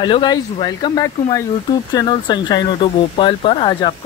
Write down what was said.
Hello guys, welcome back to my YouTube channel Sunshine Auto Bhopal पर आज आपका।